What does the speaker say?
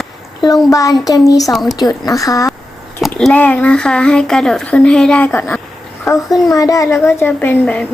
โรงพยาบาลจะมี2จุดนะคะ จุดแรกนะคะ ให้กระโดดขึ้นให้ได้ก่อนนะพอขึ้นมาได้แล้วก็จะเป็นแบบ